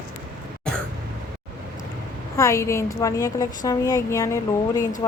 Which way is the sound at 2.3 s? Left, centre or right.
Centre.